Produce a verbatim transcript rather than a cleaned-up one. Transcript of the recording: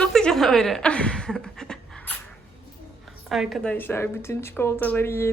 Çikolata canavarı. Arkadaşlar, bütün çikolataları yedim.